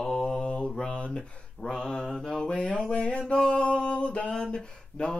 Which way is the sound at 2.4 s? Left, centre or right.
Left.